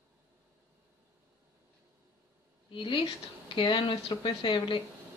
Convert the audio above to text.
Y listo, queda nuestro pesebre.